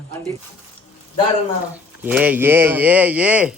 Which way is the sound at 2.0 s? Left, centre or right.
Centre.